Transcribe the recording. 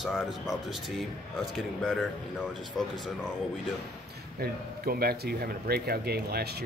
Side is about this team, us getting better, you know, just focusing on what we do. And going back to you having a breakout game last year.